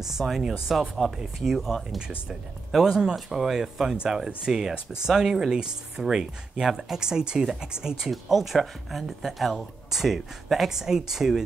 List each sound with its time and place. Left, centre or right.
0.0 s speech: centre
8.1 s speech: centre